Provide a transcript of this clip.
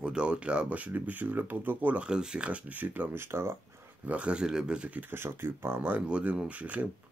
הודעות לאבא שלי בשביל הפרוטוקול, אחרי זה שיחה שלישית למשטרה, ואחרי זה לבזק התקשרתי פעמיים, ועוד הם ממשיכים.